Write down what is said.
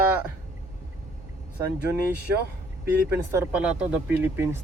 San Dionisio, Philippine Star pala to, the Philippine.